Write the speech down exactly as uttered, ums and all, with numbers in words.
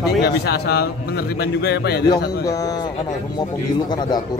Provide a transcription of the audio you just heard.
Ini nggak bisa asal penertiban juga ya Pak ya? Ya enggak, karena semua pemilu kan ada aturan.